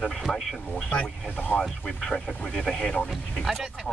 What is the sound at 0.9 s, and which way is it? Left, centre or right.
Speech, left.